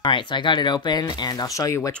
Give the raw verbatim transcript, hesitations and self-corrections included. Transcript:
Alright, so I got it open, and I'll show you which